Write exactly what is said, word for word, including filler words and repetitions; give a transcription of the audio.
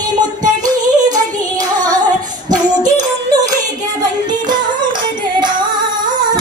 മുത്തലി വലിയാർ പൂകിടുന്നു ഏക വന്ദിതാർ.